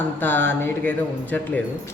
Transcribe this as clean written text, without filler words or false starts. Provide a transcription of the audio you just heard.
అంత నీట్గా అయితే ఉంచట్లేదు.